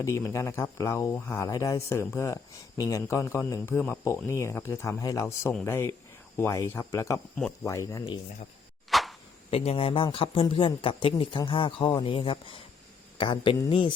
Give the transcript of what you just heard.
ดีเหมือนกันนะครับ เราหารายได้เสริมเพื่อมีเงินก้อนก้อนหนึ่งเพื่อมาโปะหนี้นะครับ จะทำให้เราส่งได้ไวครับ แล้วก็หมดไวนั่นเองนะครับ เป็นยังไงบ้างครับเพื่อนๆกับเทคนิคทั้ง 5 ข้อนี้ครับ การเป็นหนี้